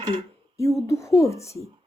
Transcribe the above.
І у духовці.